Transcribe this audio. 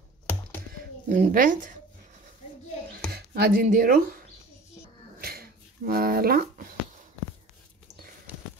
من بعد غادي نديرو voilà.